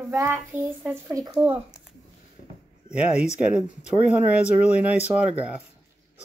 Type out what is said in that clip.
That piece, that's pretty cool. Yeah, he's got a Torii Hunter has a really nice autograph.